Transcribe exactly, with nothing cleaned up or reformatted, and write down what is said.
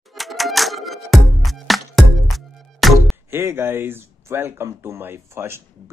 Hey guys, welcome to my first.